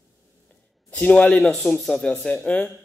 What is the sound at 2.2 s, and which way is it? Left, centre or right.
Speech, centre.